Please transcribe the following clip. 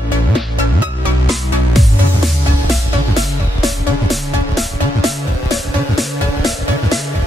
(no speech)